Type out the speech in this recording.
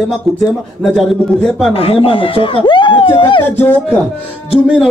Kutema, najaribu kuhepa na hema, nachoka, nacheka kajoka. Juu mimi.